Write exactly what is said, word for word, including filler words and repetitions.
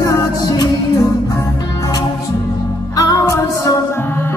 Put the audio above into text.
같이 I want somebody.